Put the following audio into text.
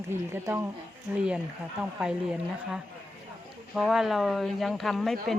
ทีก็ต้องเรียนค่ะ ต้องไปเรียนนะคะ เพราะว่าเรายังทำไม่เป็น